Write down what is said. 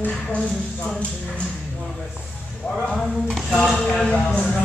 One with barbell. Kettlebell.